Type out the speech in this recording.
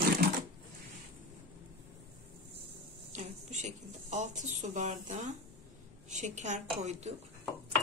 Evet, bu şekilde 6 su bardağı şeker koyduk.